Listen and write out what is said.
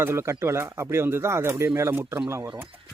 அதில் கட்டுவலை அப்படியே வந்து தான் அது அப்படியே மேலே முற்றம்லாம் வரும்.